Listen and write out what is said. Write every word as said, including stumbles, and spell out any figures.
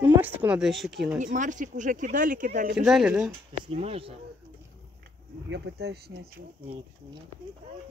Ну, Марсику надо еще кинуть. Не, Марсик уже кидали, кидали. Кидали, да? Ты снимаешь зараз? Я пытаюсь снять его. Ну, снимай.